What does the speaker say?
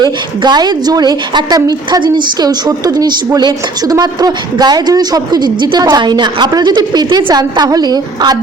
গায়ের জোরে একটা মিথ্যা জিনিসকেও সত্য জিনিস বলে শুধুমাত্র গায়ের জোরে সব কিছু জিতে যায় না। আপনারা যদি পেতে চান তাহলে।